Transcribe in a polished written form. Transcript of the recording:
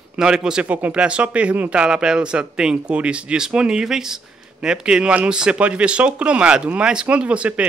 Na hora que você for comprar, é só perguntar lá para ela se ela tem cores disponíveis, né? Porque no anúncio você pode ver só o cromado, mas quando você